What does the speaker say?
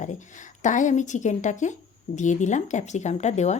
পারে। তাই আমি চিকেনটাকে দিয়ে দিলাম ক্যাপসিকামটা দেওয়ার।